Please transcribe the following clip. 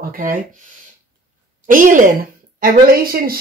Okay? Healing. A relationship.